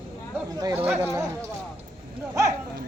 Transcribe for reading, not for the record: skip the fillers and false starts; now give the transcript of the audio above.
ఎంత? 25.